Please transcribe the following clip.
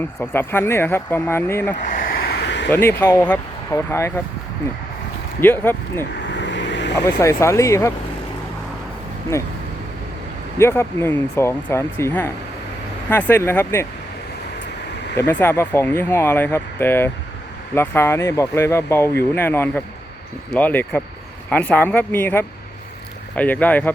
2-3 พันนี่นะครับ ประมาณนี้เนาะ ส่วนนี้เพลาครับเพลาท้ายครับนี่ เยอะครับนี่ เอาไปใส่สาลี่ครับ นี่ เยอะครับ1 2 3 4 5 5เส้นนะครับนี่ แต่ไม่ทราบว่าของยี่ห้ออะไรครับ แต่ ราคานี่บอกเลยว่าเบาอยู่แน่นอนครับ ล้อเหล็กครับฐาน3ครับมีครับ ใครอยากได้ครับ